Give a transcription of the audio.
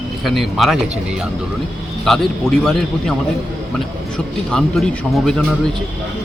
এখানে মারা গেছেন এই আন্দোলনে, তাদের পরিবারের প্রতি আমাদের মানে সত্যি আন্তরিক সমবেদনা রয়েছে।